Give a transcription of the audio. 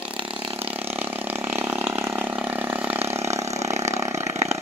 (no speech)